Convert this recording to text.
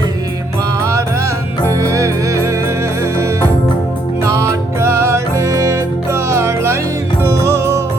மறந்து நாட்களே தளைந்தோ.